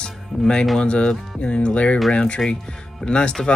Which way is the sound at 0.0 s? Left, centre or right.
Centre.